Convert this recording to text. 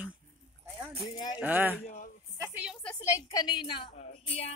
Ah. Kasi yung sa slide kanina, iya.